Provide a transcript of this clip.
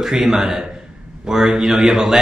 Cream on it. Or, you know, you have a